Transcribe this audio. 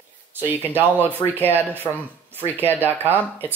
So you can download FreeCAD from freecad.com. It's